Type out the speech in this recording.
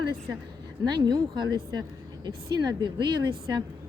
Нанюхалися, всі надивилися.